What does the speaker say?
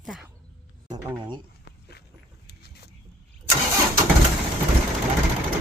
จ้ะ ต้องอย่างนี้